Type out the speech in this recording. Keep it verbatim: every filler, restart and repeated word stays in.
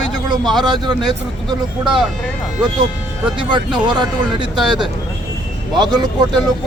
ಸ್ವಾಮೀಜಿಗಳು ಮಹಾರಾಜರ ನೇತೃತ್ವದಲ್ಲೂ ಕೂಡ ಇವತ್ತು ಪ್ರತಿಭಟನೆ ಹೋರಾಟಗಳು ನಡೀತಾ ಇದೆ. ಬಾಗಲಕೋಟೆಯಲ್ಲೂ.